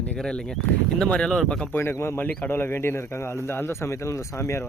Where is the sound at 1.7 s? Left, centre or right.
Left.